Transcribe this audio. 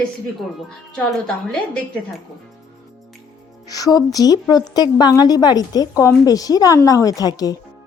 Recipe করব। চলো তাহলে দেখতে থাকো। সবজি প্রত্যেক বাঙালি বাড়িতে কম বেশি রান্না হয়ে থাকে।